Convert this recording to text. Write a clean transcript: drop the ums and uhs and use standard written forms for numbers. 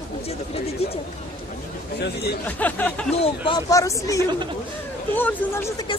Факультету передадите? Ну, пару слів. Хлопці, у нас же таке.